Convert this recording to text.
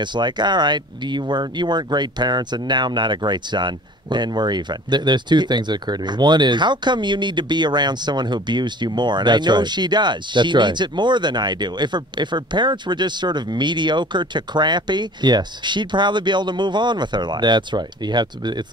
It's like, all right, you weren't great parents, and now I'm not a great son, and we're even. There's two things that occur to me. One is, how come you need to be around someone who abused you more? And I know she does. She needs it more than I do. If her parents were just sort of mediocre to crappy, yes, she'd probably be able to move on with her life. That's right. You have to.